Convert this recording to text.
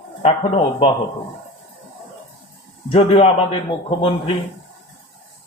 এখনো অব্যাহত। যদিও আমাদের মুখ্যমন্ত্রী।